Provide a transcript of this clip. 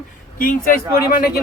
King size পরিমাণে।